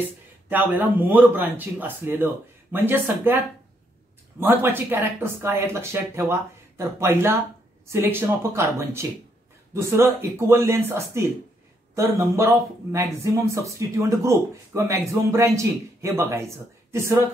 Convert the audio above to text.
त्यावेळेला मोर ब्रांचिंग असलेलं. म्हणजे सगळ्यात महत्वाची कॅरेक्टर्स काय आहेत लक्षात ठेवा. तर पहिला, selection of a carbon chain. दुसरं, इक्वल लेंथ असतील तर number of maximum substituent group किंवा मॅक्झिमम ब्रँचिंग हे बघायचं. तिसरं.